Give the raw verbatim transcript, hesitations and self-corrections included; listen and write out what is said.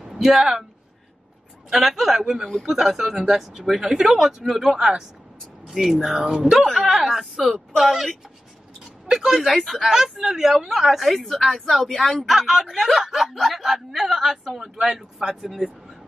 Yeah. And I feel like women, we put ourselves in that situation. If you don't want to know, don't ask. D now. Don't ask. So, because Please, I used to ask. Personally, I will not ask you. I used to ask. I'll be angry. I, I've never, I've, ne- I've never asked someone, do I look fat in this?